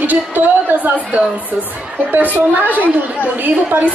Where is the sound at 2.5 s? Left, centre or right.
Right.